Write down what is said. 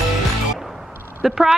The prize